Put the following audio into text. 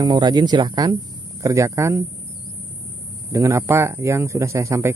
Yang mau rajin silahkan kerjakan dengan apa yang sudah saya sampaikan.